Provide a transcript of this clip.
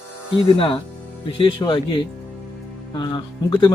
ಈ ದಿನ ವಿಶೇಷವಾಗಿ ಮಂಕುತಿಮ್ಮ.